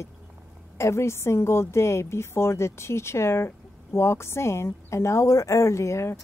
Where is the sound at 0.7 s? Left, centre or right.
Left.